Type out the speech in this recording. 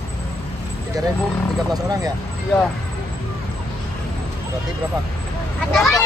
3.000, 13 orang ya? Iya. Berarti berapa?